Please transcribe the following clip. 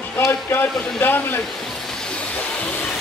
Struik, Kuipers en Damenik.